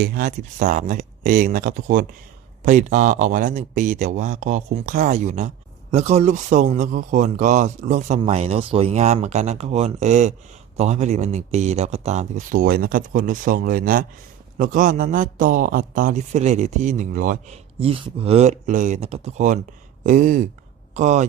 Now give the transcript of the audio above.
A53 นั่นเองนะครับทุกคน ผลิตออกมาแล้ว 1 ปี แต่ว่าก็คุ้มค่าอยู่นะ แล้วก็รูปทรงนะทุกคนก็ร่วมสมัยเนอะสวยงามเหมือนกันนะทุกคนเออต่อให้ผลิตมา1ปีแล้วก็ตามแต่ก็สวยนะครับทุกคนรูปทรงเลยนะ แล้วก็หน้าจออัตรา refresh อยู่ที่ 120 เฮิรตซ์เลยนะครับทุกคนเออก็